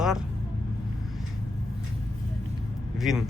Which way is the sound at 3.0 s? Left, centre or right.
Centre.